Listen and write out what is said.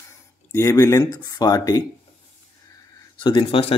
AB length 40. So దీని first.